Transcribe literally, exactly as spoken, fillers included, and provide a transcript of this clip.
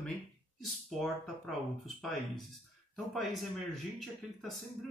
Também exporta para outros países. Então, o país emergente é aquele que está sempre